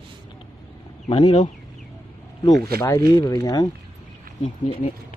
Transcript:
มานี่เร็ว ลูกสบายดี บ่เป๋นหยัง นี่ นี่ นี่